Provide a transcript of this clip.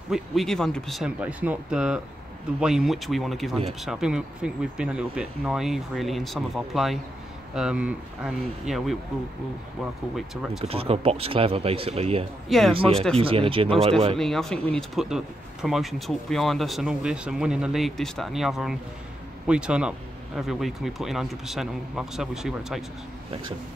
We give 100%, but it's not the way in which we want to give 100%. I think we've been a little bit naive really in some of our play, and yeah, we'll work all week to rectify. You've just got to box clever, basically. Yeah. Yeah, most definitely. Use the energy in the right way. I think we need to put the promotion talk behind us and all this and winning the league, this, that, and the other. And we turn up every week and we put in 100%, and like I said, we see where it takes us. Excellent.